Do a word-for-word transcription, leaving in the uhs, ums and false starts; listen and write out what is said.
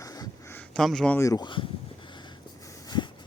Там жвавий рух.